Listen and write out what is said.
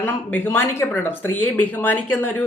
ബഹുമാനിക്കപ്പെടണം. സ്ത്രീയെ ബഹുമാനിക്കുന്ന ഒരു